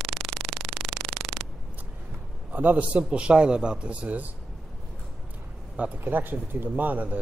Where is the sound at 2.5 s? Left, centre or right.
Right.